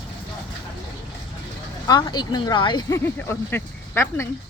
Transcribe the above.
อ๋อ อีก100 โอนไปแป๊บหนึ่ง